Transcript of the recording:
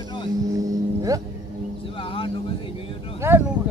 Sebakhandoka senyweyo tawe. Nurukhe.